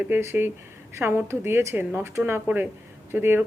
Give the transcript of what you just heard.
সেই সামর্থ্য দিয়েছেন, নষ্ট না করে যদি এরকম।